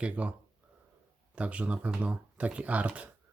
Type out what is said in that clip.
Także na pewno taki art.